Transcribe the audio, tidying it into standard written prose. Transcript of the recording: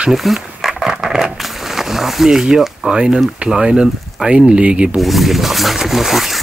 Geschnitten und habe mir hier einen kleinen Einlegeboden gemacht. Mal gucken, ob ich.